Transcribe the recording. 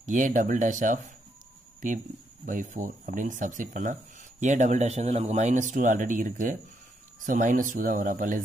A double dash of p by 4 அப்படின்னு substitute பண்ணால், ஏ double dash வந்து நமக்கு மைனஸ் 2 ஆல்ரெடி இருக்குது. ஸோ மைனஸ் 2 தான் வரும். அப்போ லெஸ்.